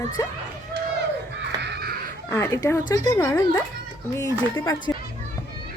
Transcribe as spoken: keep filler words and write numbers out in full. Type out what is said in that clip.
আছে। আর এটা হচ্ছে একটা বারান্দা, আমি যেতে পারছি।